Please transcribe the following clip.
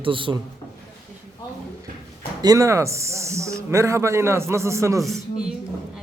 Olsun. İnas. Merhaba İnas, nasılsınız? İyiyim.